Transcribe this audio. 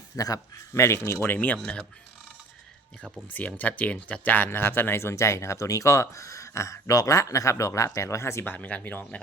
นะครับแม่เหล็กนีโอไดเมียมนะครับ นี่ครับผมเสียงชัดเจนจัดจ้านนะครับท่านไหนสนใจนะครับ ตัวนี้ก็ ดอกละนะครับ ดอกละ 850 บาทเหมือนกันพี่น้องนะครับ